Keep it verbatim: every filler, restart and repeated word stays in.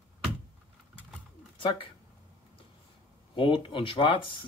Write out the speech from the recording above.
Zack. Rot und Schwarz.